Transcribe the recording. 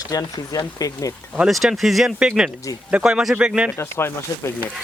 Friesian pregnant. Holstein Friesian pregnant. জি। এটা কয় মাসের প্রেগনেন্ট? এটা 6 মাসের প্রেগনেন্ট।